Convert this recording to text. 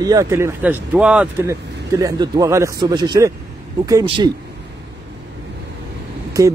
كاين اللي محتاج الدواء، كاين اللي عنده الدواء غالي خصو باش يشريه وكيمشي.